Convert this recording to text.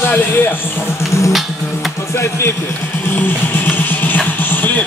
Погнали, вверх. Backside 50. Flip.